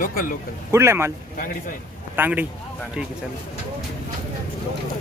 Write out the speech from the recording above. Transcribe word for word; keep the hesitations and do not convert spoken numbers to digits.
Local local. कुठला आहे माल? तांगडीचा आहे. तांगडी. ठीक आहे, चालेल.